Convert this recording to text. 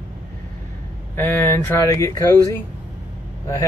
and try to get cozy. I